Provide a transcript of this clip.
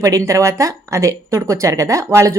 పడిన తర్వాత అదే తోడుకొచ్చారు కదా, వాళ్ళ.